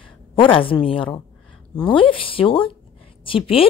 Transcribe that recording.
по размеру. Ну и все. Теперь